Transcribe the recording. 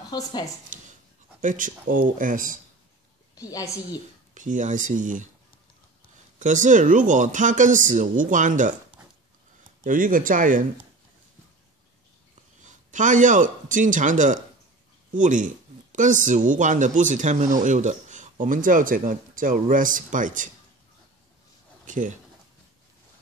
Hospice。 HOS PICE。 PICE。可是如果他跟死无关的，有一个家人，他要经常的护理，跟死无关的，不是 terminal ill 的，我们叫这个叫 respite care。